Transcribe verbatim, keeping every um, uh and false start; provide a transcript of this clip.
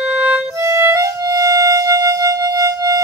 (no speech)